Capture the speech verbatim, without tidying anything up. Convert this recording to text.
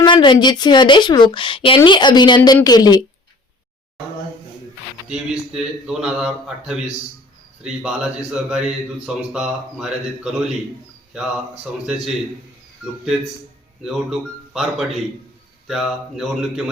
रणजितसिंह देशमुख यांनी अभिनंदन केले. तेवीस ते दोन हजार अठ्ठावीस श्री बालाजी सहकारी दूध संस्था मर्यादित कनोली या संस्थेची नुकतेच निवडणूक पार पडली. त्या निवडणुकीमध्ये.